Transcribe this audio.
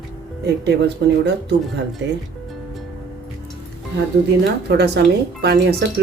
1 tablespoon एवढं तूप घालते. हा दुधीना थोडासा मी पाणी असं.